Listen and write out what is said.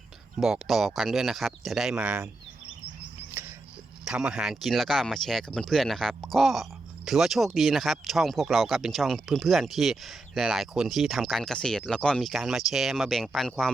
บอกต่อกันด้วยนะครับ จะได้มา ทำอาหารกินแล้วก็มาแชร์กับเพื่อนๆนะครับ ก็ถือว่าโชคดีนะครับ ช่องพวกเราก็เป็นช่องเพื่อนๆที่หลาย ๆ คนที่ทำการเกษตร แล้วก็มีการมาแชร์มาแบ่งปันความ